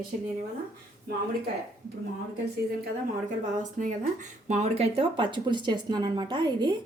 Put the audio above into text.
నేను ఇవాళ మామిడికాయ, ఇప్పుడు మామిడికాయల సీజన్ కదా, మామిడికాయలు బాగా వస్తున్నాయి కదా, మామిడికాయతో పచ్చి పులుసు చేస్తున్నాను అనమాట. ఇది.